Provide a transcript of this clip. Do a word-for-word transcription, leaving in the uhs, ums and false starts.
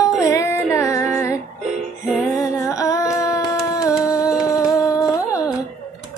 And I, and I, oh.